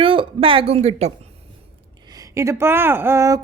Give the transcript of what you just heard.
ഒരു ബാഗും കിട്ടും. ഇതിപ്പോൾ.